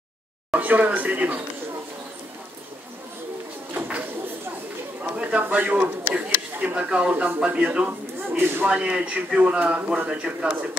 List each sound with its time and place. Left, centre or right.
0.5 s speech: right
3.7 s a sound: right
5.6 s a man's voice: right
8.4 s speech: right
8.6 s a man's voice: right